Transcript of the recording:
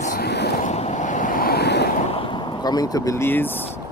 Coming to Belize.